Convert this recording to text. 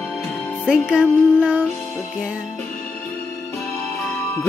Think I'm in love again.